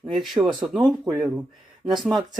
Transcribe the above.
Ну, якщо у вас одного кольору, на смак це.